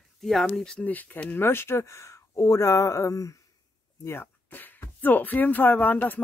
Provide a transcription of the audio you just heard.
Die er am liebsten nicht kennen möchte. Oder, ja. So, auf jeden Fall waren das